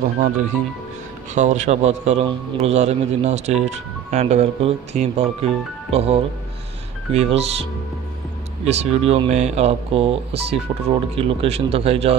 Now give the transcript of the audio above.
रहीम। खावर शाह बात कर रहा हूँ, Gulzar Madina estate and developer theme park Lahore. Viewers, इस वीडियो में आपको 80 फुट रोड की लोकेशन दिखाई जा।